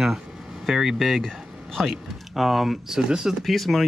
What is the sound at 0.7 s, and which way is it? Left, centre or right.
Speech, centre.